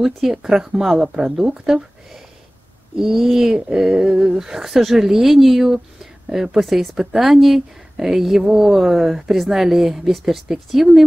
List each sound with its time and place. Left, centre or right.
0.0 s speech: centre